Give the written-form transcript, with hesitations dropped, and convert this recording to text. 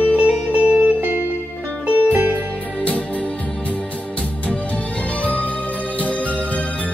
(no speech)